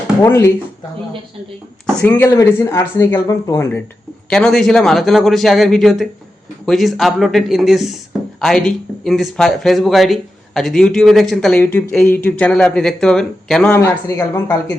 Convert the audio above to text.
Only single medicine arsenic album 200। কেন দিয়েছিলাম আলোচনা করেছি আগের ভিডিওতে, which is uploaded in this ID, in this Facebook ID. আর যদি ইউটিউবে দেখছেন তাহলে এই ইউটিউব চ্যানেলে আপনি দেখতে পাবেন কেন আমি আর্সেনিক অ্যালবাম কালকে।